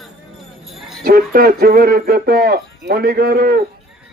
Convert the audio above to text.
చిట్ట చివరి జత మునిగారు.